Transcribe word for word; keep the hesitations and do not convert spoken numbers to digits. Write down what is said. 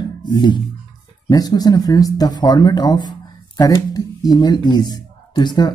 Lee. Next question है friends, the format of correct email is. तो इसका।